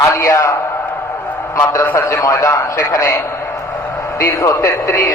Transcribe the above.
আলিয়া মাদ্রাসার যে ময়দান, সেখানে দীর্ঘ 33